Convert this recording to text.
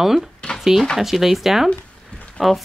See how she lays down? All